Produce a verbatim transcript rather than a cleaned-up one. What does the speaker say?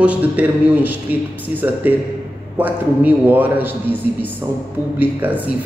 Depois de ter mil inscritos, precisa ter quatro mil horas de exibição públicas e